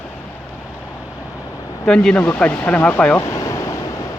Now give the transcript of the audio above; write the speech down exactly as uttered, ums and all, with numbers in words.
던지는 것까지 촬영할까요?